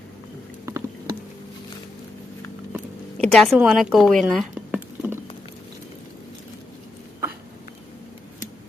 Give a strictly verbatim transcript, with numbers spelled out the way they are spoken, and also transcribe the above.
It doesn't wanna go in นะ.